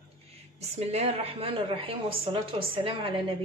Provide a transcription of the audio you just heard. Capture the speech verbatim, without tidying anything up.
بسم الله الرحمن الرحيم، والصلاة والسلام على نبينا.